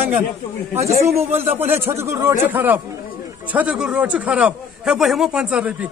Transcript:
اَتہِ چھُ سومو وٲلۍ دَپان، ہے، چھتہٕ گُر روڈ چھُ خراب، چھتہٕ گُر روڈ چھُ خراب، ہے، بہٕ ہٮ۪مو 50 رۄپیہِ۔